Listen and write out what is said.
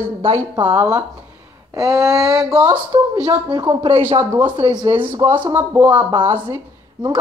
Da Impala. Gosto, já comprei já duas, três vezes, gosto, é uma boa base. Nunca